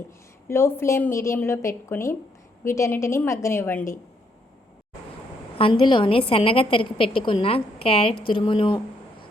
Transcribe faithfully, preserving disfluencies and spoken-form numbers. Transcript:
లో ఫ్లేమ్ మీడియంలో పెట్టుకుని వీటన్నిటిని మగ్గనివ్వండి. అందులోనే సన్నగా తరిగి పెట్టుకున్న క్యారెట్ తురుమును.